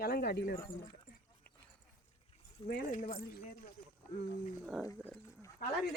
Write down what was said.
கிழங்கு அடியில் இருக்கும், மேலே இந்த மாதிரி வேறு மாதிரி. கலர்.